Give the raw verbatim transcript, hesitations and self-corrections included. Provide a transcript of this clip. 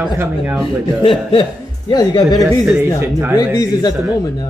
Coming out with the Yeah, you got better visas now. Great Thailand visas at the moment now.